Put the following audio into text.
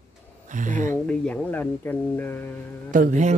Cái hang đi dẫn lên trên từ hang.